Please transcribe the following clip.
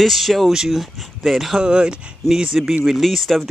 This shows you that HUD needs to be released of